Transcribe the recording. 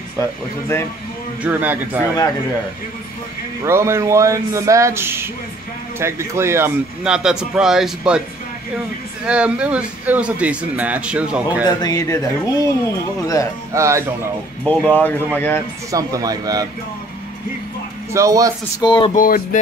But what's his name? Drew McIntyre. Drew McIntyre. Roman won the match. Technically, I'm not that surprised, but it was a decent match. It was okay. What was that thing he did? That ooh, what was that? I don't know. Bulldog or something like that? Something like that. So what's the scoreboard